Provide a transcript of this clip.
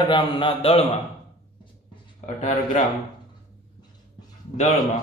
ગ્રામના દળમાં, 18 ગ્રામ દળમાં.